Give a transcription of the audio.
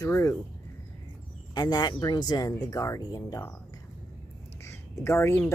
Through. And that brings in the guardian dog. The guardian